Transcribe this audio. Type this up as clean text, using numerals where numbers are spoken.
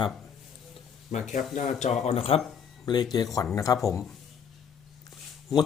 มาแคปหน้าจอเอานะครับ เลขเจขวัญนะครับผม